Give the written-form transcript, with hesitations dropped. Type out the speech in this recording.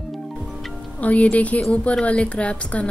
और ये देखिए ऊपर वाले क्रैब्स का।